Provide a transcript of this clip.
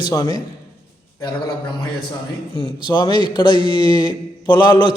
స్వామి ఎర్రబల బ్రహ్మయ్య స్వామి. స్వామి, ఇక్కడ ఈ పొలాల్లో.